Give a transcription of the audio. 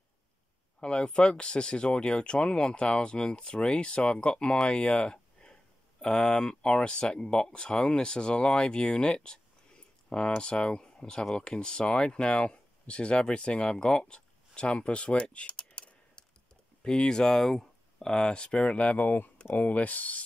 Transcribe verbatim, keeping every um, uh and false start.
Hello folks, this is Audiotron one thousand and three. So I've got my uh, um, Orisec box home. This is a live unit. Uh, so let's have a look inside. Now this is everything I've got: tamper switch, piezo, uh, spirit level, all this.